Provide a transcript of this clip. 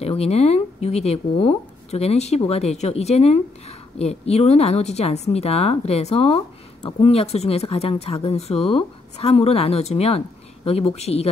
여기는 6이 되고 이쪽에는 15가 되죠. 이제는 2로는 나눠지지 않습니다. 그래서 공약수 중에서 가장 작은 수 3으로 나눠주면 여기 몫이 2가